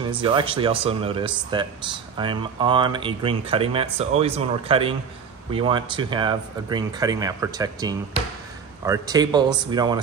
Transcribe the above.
You'll actually also notice that I'm on a green cutting mat. So always when we're cutting, we want to have a green cutting mat protecting our tables. We don't want to